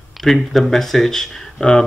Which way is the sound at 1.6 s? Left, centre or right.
Left.